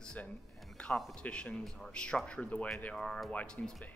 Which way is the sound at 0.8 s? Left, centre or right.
Centre.